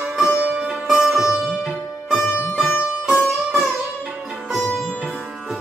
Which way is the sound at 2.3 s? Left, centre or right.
Left.